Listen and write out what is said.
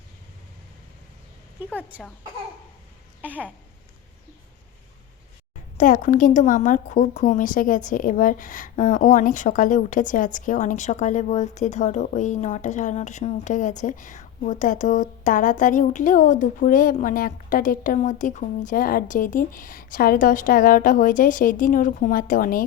কি করছো? হ্যাঁ, তো এখন কিন্তু মামার খুব ঘুম এসে গেছে। এবার ও অনেক সকালে উঠেছে আজকে। অনেক সকালে বলতে ধরো ওই 9টা 9:30টার সময় উঠে গেছে। ও তো এত তাড়াতাড়ি উঠলে ও দুপুরে মানে 1টা 1:30টার মধ্যেই ঘুমিয়ে যায়। আর যেদিন 10:30 11টা হয়ে যায় সেই দিন ওর ঘুমাতে অনেক।